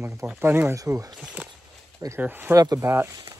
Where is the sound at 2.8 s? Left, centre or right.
Right.